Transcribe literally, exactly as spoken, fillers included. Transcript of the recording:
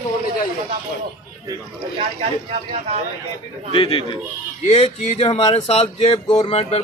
जी जी जी। ये चीज हमारे साथ ये गवर्नमेंट।